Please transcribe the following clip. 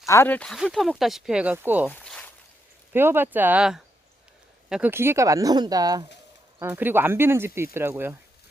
알을 다 훑어먹다시피 해갖고 베어봤자 야, 그 기계값 안 나온다. 아, 그리고 안 비는 집도 있더라고요.